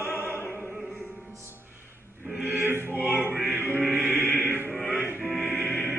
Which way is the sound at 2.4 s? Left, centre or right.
Right.